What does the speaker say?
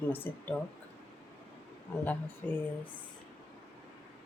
মাছের টক। আল্লাহ হাফেজ।